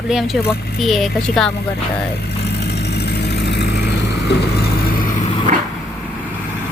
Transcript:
इकडे आमची बघतीये कशी कामं करतात.